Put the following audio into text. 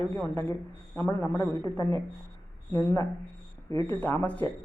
ആരോഗ്യമുണ്ടെങ്കിൽ നമ്മൾ നമ്മുടെ വീട്ടിൽ തന്നെ നിന്ന് വീട്ടിൽ താമസിച്ച്.